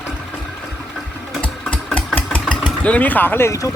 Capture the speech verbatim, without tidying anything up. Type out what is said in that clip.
เดี๋ยวจะมีขาเขาเรียกอีกชุด